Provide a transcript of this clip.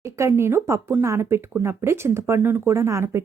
ఇక్కడ నేను పప్పు నానపెట్టుకున్నప్పుడే చింతపండును కూడా నానపెట్టుకున్నాను.